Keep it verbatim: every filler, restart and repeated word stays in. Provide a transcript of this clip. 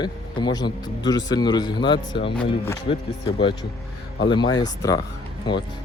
То можна тут дуже сильно розігнатися, а вона любить швидкість, я бачу, але має страх. От.